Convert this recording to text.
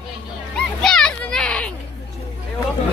It's happening!